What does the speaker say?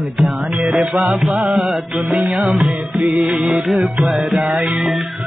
जान रे बाबा दुनिया में पीर पराई।